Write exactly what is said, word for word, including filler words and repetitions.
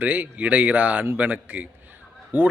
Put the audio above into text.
இடையிறா அன்பெனக்கு.